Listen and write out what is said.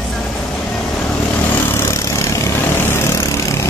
(no speech)